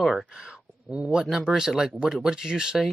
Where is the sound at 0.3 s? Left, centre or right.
Centre.